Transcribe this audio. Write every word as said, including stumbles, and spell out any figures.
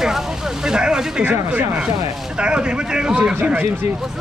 这台啊，这像像像的。这台啊，这要这个。是是是是。